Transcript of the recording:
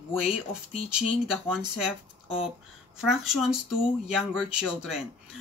Way of teaching the concept of fractions to younger children.